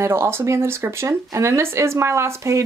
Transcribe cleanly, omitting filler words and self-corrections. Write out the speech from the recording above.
It'll also be in the description. And then this is my last page.